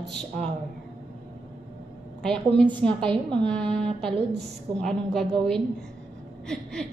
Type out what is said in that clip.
Hour. Kaya comments nga kayo mga kaluds kung anong gagawin.